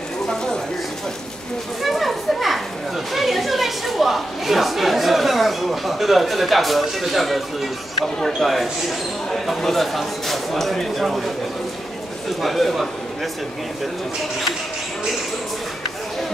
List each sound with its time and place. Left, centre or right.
0.3 s speech: centre
1.8 s a sound: centre
3.1 s a woman's voice: centre
12.4 s a woman's voice: centre